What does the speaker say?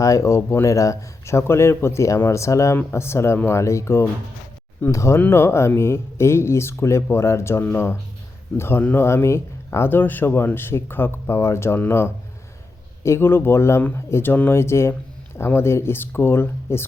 ভাই ও বোনেরা, সকলের প্রতি আমার সালাম, আসসালামু আলাইকুম। ধন্য আমি এই স্কুলে পড়ার জন্য, ধন্য আমি আদর্শবান শিক্ষক পাওয়ার জন্য। এগুলো বললাম এজন্যই যে আমাদের স্কুল।